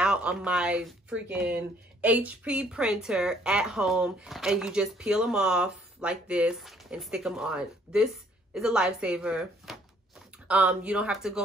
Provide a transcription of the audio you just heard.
Out on my freaking HP printer at home, and you just peel them off like this and stick them on. This is a lifesaver. You don't have to go.